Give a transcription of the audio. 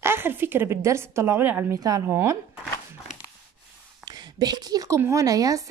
آخر فكرة بالدرس، طلعوا لي على المثال هون، بحكي لكم هون يا.